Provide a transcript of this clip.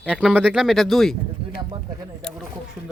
এক নাম্বার দেখলাম, এটা দুই। এটা 2 নাম্বার দেখেন, এটা গরু খুব সুন্দর।